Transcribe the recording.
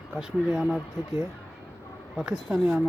কাশ্মীরি আনার থেকে পাকিস্তানি আনার।